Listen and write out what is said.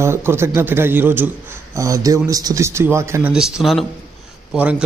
కృతజ్ఞతగా ఈరోజు దేవుని స్తుతిస్తూ ఈ వాక్యాన్ని అందిస్తున్నాను. పోరంక.